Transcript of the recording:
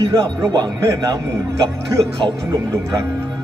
ราบระหว่างแม่น้ำมูลกับเทือกเขาพนมดงรัก